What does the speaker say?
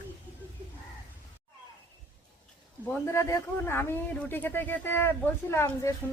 বন্ধুরা দেখুন, আমি রুটি খেতে খেতে বলছিলাম যে।